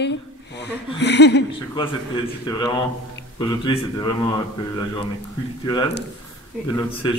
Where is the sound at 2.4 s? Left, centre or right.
Centre.